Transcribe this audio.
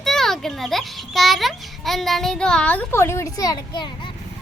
നോക്കുന്നത്. കാരണം എന്താണ്, ഇത് ആകെ പൊടി പിടിച്ച് കിടക്കുകയാണ്.